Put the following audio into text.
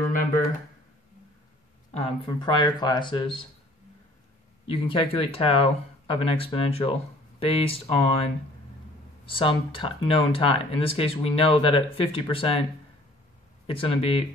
Remember from prior classes, you can calculate tau of an exponential based on some known time. In this case, we know that at 50%, it's going to be